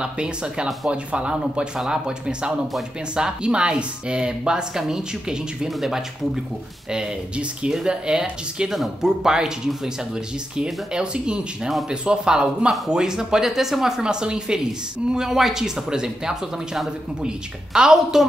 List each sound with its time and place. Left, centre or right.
0.0 s speech: right
5.7 s speech: centre